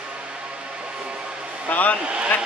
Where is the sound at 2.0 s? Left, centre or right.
Right.